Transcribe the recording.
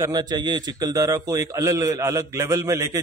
करना चाहिए, चिखलदरा को एक अलग अलग लेवल में लेके।